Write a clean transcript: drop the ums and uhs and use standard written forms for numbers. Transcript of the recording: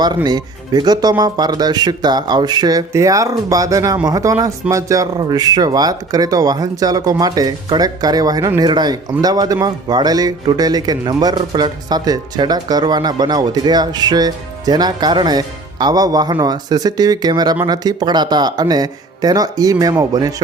વ્યવહારની વિગતોમાં પારદર્શકતા આવશે. ત્યારબાદના મહત્વના સમાચાર વિશે વાત કરીએ તો વાહન ચાલકો માટે કડક કાર્યવાહીનો નિર્ણય. અમદાવાદમાં વાળેલી, તૂટેલી કે નંબર પ્લેટ સાથે છેડા કરવાના બનાવ વધી ગયા છે, જેના કારણે આવા વાહનો સીસીટીવી કેમેરામાં નથી પકડાતા અને તેનો ઈ મેમો બની.